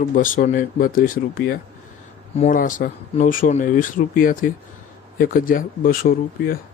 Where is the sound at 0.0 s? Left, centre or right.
Left.